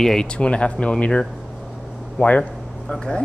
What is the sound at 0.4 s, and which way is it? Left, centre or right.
Speech, left.